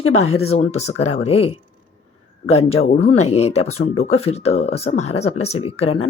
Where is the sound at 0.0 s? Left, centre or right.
Left.